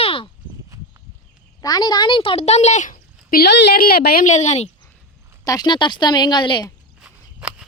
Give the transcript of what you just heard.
రాని రాని తడుద్దాంలే, పిల్లలు లేరులే, భయం లేదు. కానీ తర్చిన తరుస్తాం, ఏం కాదులే.